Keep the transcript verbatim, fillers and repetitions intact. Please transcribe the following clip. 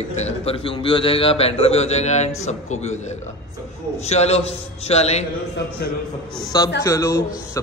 देखते हैं, परफ्यूम भी हो जाएगा, बैंड्रा भी हो जाएगा एंड सबको भी हो जाएगा। सबको। चलो चलें, चलो सब चलो सबको। सब चलो सब।